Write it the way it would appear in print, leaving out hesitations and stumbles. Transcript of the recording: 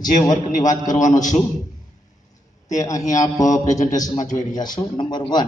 જે વર્કની વાત કરવાનો છું તે અહીં આપ પ્રેઝન્ટેશનમાં જોઈ રહ્યા છો. નંબર 1.